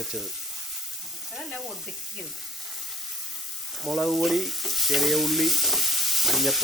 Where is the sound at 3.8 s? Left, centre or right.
Centre.